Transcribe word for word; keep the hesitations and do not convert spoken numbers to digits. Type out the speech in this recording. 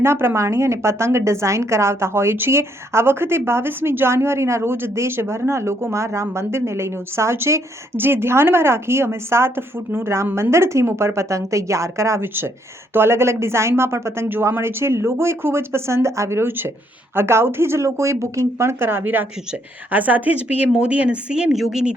પ્રમાણે અને પતંગ ડિઝાઇન કરાવતા હોઈએ છીએ. આ વખતે બાવીસમી જાન્યુઆરીના રોજ દેશભરના લોકોમાં રામ મંદિરને લઈને ઉત્સાહ છે, જે ધ્યાનમાં રાખી અમે સાત ફૂટનું રામ મંદિર થીમ ઉપર પતંગ તૈયાર કરાવ્યું છે. તો અલગ અલગ ડિઝાઇનમાં પણ પતંગ જોવા મળે છે. લોકોએ ખૂબ જ પસંદ આવી રહ્યું છે. અગાઉથી જ લોકોએ બુકિંગ પણ કરાવી રાખ્યું છે. આ સાથે જ પીએમ મોદી અને સીએમ યોગીની.